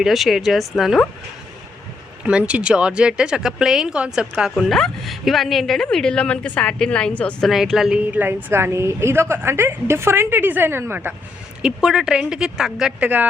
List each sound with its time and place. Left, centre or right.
0.0 s speech: centre
2.2 s speech: centre
4.5 s a woman's voice: centre
7.4 s speech: centre
7.9 s a woman's voice: right
11.6 s speech: centre
13.0 s speech: centre